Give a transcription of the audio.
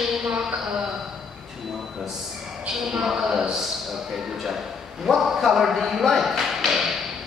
Two marker. Two markers. Two markers. Okay, good job. What color do you like?